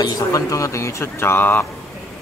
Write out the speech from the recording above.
20分鐘一定要出閘。